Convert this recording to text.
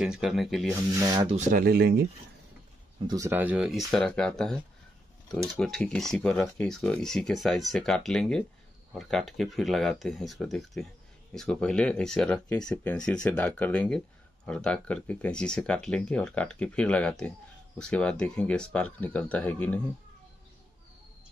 Change करने के लिए हम नया दूसरा ले लेंगे, दूसरा जो इस तरह का आता है। तो इसको ठीक इसी पर रख के इसको इसी के साइज से काट लेंगे और काट के फिर लगाते हैं। इसको देखते हैं, इसको पहले ऐसे रख के इसे पेंसिल से दाग कर देंगे और दाग करके कैंची से काट लेंगे और काट के फिर लगाते हैं। उसके बाद देखेंगे स्पार्क निकलता है कि नहीं।